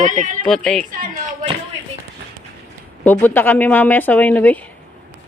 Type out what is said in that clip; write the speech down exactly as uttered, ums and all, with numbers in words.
Putik-putik. Sa ano, Wainui Beach. Pupunta kami mamaya sa Wainui.